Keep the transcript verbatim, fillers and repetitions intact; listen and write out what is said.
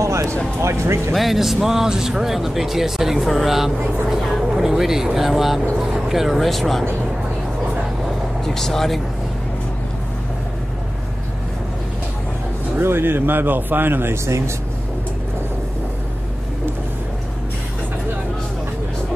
I drink it. Land of Smiles is correct. On the B T S heading for um, Punnawithi, going to um, go to a restaurant. It's exciting. I really need a mobile phone on these things.